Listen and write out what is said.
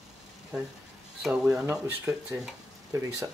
Okay, so we are not restricting the reset.